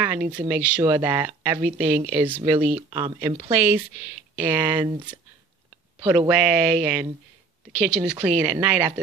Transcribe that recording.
I need to make sure that everything is really in place and put away, and the kitchen is clean at night after.